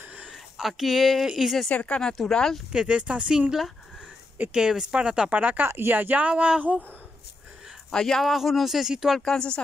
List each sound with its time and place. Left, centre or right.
0.3 s a sound: centre
1.2 s speech: centre
1.7 s speech: left
2.0 s speech: centre
2.7 s speech: right
3.3 s speech: centre
5.3 s speech: right
5.7 s speech: right
5.9 s speech: right
6.2 s speech: right
7.9 s speech: centre
9.2 s speech: centre